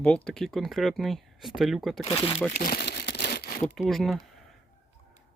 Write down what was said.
Болт такий конкретний, сталюка така тут бачу потужна.